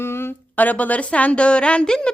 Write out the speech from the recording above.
Arabaları sen de öğrendin mi?